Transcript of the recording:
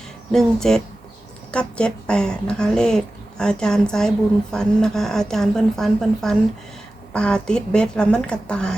17 กับ 78 นะคะ เลขอาจารย์สายบุญฝันนะคะ อาจารย์เพิ่นฝัน เพิ่นฝันปลาติดเบ็ดแล้วมันก็ตาย